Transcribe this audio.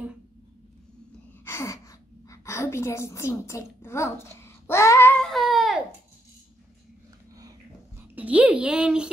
I hope he doesn't see me take the vault. Whoa! Did you hear anything?